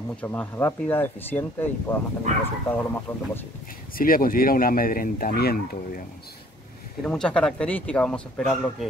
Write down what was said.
Mucho más rápida, eficiente y podamos tener resultados lo más pronto posible. Silvia considera un amedrentamiento, digamos. Tiene muchas características, vamos a esperar lo que